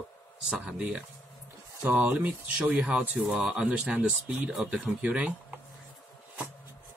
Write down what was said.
實行啲嘅。So let me show you how to understand the speed of the computing.